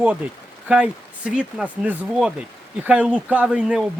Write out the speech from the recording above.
Хай світ нас не зводить, і хай лукавий не.